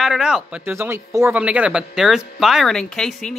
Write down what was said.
Out, but there's only 4 of them together. But there's Byron in case he